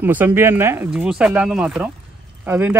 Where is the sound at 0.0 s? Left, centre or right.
Centre.